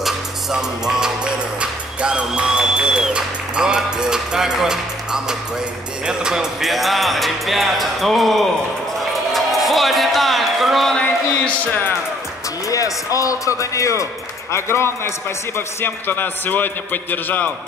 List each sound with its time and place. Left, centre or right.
0.0 s music: centre
6.0 s speech: centre
9.3 s music: centre
11.0 s speech: centre
12.6 s a man's voice: left